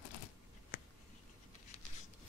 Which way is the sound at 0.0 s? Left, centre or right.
Left.